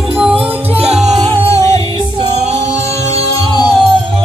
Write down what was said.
Dari Solo.